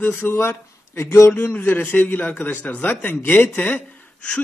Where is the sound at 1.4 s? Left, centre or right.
Left.